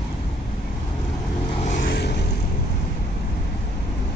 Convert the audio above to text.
(no speech)